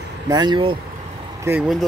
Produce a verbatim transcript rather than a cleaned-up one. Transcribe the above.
Manual. Okay, window.